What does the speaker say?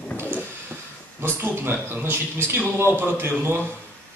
Наступне, значить, міський голова оперативно.